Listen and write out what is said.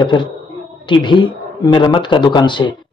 या फिर टीवी मरम्मत का दुकान से।